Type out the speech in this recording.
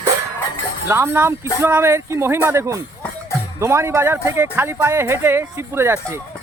রাম নাম কৃষ্ণ নামের কি মহিমা দেখুন। দোমানি বাজার থেকে খালি পায়ে হেঁটে শিবপুরে যাচ্ছে।